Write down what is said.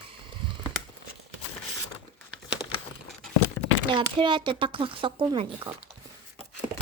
내가 필요할 때 딱딱 썼구만 이거.